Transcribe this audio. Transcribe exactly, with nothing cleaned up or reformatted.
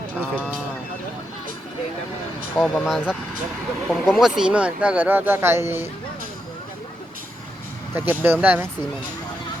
อ๋อ ก็ประมาณสัก ผมผมก็สี่หมื่นถ้าเกิดว่าถ้าใคร จะเก็บเดิมได้ไหมสี่หมื่น